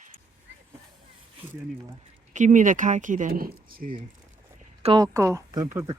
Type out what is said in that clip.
Should be anywhere. Give me the car key then. See you. Go, go. Don't put the